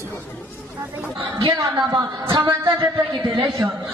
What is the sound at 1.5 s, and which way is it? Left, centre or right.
Speech, right.